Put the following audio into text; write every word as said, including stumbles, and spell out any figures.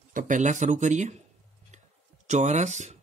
તો પહેલા શરૂ કરીએ. ચોરસ.